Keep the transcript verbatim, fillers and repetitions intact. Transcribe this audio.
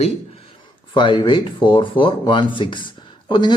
Five eight four four one six. അപ്പോൾ നിങ്ങൾക്ക്.